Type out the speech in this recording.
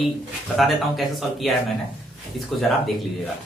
बता देता हूं कैसे सॉल्व किया है मैंने, इसको जरा आप देख लीजिएगा।